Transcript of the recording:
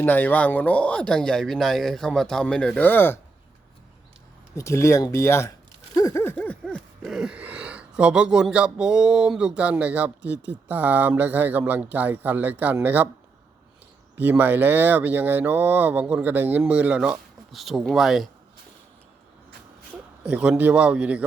นัยว่างวะเนาะช่างใหญ่วินัยเอ้ยเข้ามาทำให้หน่อยเด้อ จะเลี้ยงเบียร์ ขอบพระคุณครับผมทุกท่านนะครับ ที่ติดตามและให้กำลังใจกันและกันนะครับ ปีใหม่แล้วเป็นยังไงเนาะบางคนก็ได้เงินหมื่นแล้วเนาะสูงวัย ไอ้คนที่ว่าอยู่นี่ก็